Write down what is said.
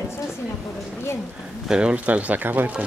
Sino por el viento. Pero los acabo de